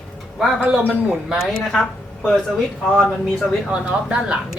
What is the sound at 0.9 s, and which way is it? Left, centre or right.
Speech, centre.